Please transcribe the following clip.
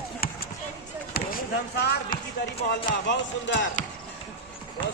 सोनू धमसार, बिक्की दरी मोहल्ला, बहुत सुंदर।